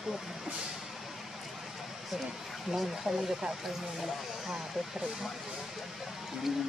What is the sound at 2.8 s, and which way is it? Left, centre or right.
Speech, centre.